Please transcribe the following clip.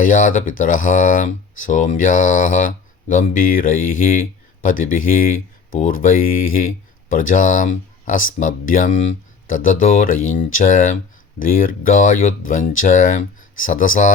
யாது பிதரஹ சோம்யாஹ கம்பீரைஹ பதிபிஹ பூர்வைஹ பிரஜாம் அஸ்மப்யம் தததோ ரயிஞ்ச தீர்காயுத்வஞ்ச சதசா.